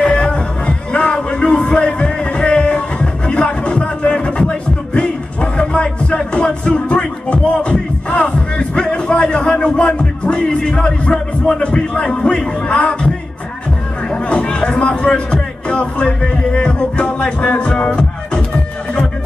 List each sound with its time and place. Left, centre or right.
0.0 s music: left
12.6 s speech: left
14.1 s music: left